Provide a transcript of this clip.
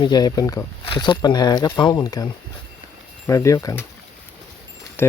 แม่ใหญ่เปิ้นก็ประสบปัญหากับเฮาเหมือนกั๋น แบบเดียวกั๋น แต่